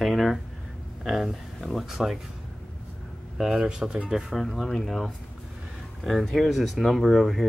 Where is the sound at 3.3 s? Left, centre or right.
Centre.